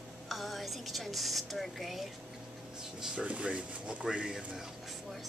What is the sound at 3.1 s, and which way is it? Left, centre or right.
Speech, right.